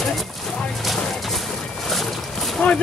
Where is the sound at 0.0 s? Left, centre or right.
Centre.